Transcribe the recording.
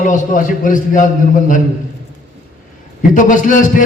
असतो, अशी परिस्थिती आज निर्माण झाली होती. इथं बसलेल्या स्टेज.